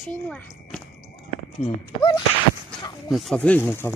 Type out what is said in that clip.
20 واحد. ما تخافيش، ما تخافيش.